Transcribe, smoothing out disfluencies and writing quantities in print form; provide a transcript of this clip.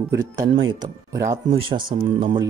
ഒരു തന്മയത്വം, ഒരു ആത്മവിശ്വാസം നമ്മളിൽ.